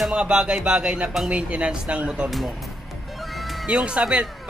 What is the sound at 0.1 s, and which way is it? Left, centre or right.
Speech, centre.